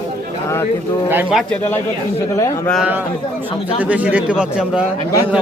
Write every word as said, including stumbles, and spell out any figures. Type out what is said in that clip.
আহ, কিন্তু আমরা সবচেয়ে বেশি দেখতে পাচ্ছি আমরা।